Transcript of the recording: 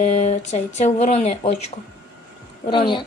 Це у ворони очко. Ворони. Ні.